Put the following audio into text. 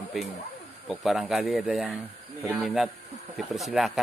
Samping. Barangkali ada yang berminat, dipersilakan.